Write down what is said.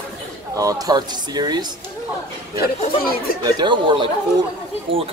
Tart series. Yeah, there were like four.